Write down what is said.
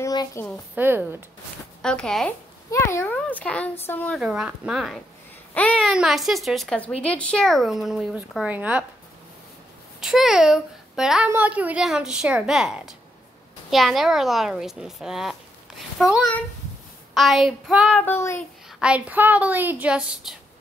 Making food. Okay. Yeah, your room is kind of similar to mine. And my sister's, because we did share a room when we was growing up. True, but I'm lucky we didn't have to share a bed. Yeah, and there were a lot of reasons for that. For one, I'd probably just